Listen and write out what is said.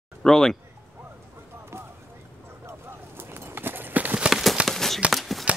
Rolling.